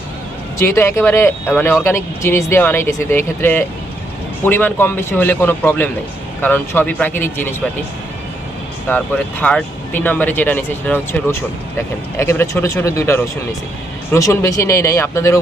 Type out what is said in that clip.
যেহেতু একেবারে মানে অর্গানিক জিনিস দিয়ে বানাইতেছি, তো এক্ষেত্রে পরিমাণ কম বেশি হলে কোনো প্রবলেম নেই, কারণ সবই প্রাকৃতিক জিনিসপাতি। তারপরে 3 নম্বরে যেটা নিছি সেটা হচ্ছে রসুন। দেখেন একেবারে ছোট ছোট দুইটা রসুন নিছি, রসুন বেশি নেই নাই, আপনাদেরও।